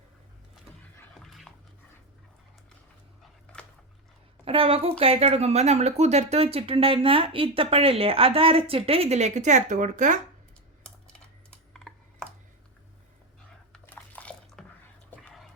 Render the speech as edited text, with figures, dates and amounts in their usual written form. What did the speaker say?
റവ കുക്കായി തുടങ്ങുമ്പോൾ നമ്മൾ കുതിർത്ത് വെച്ചിട്ടുണ്ടായിരുന്ന ഈത്തപ്പഴമില്ലേ, അത് അരച്ചിട്ട് ഇതിലേക്ക് ചേർത്ത് കൊടുക്കുക.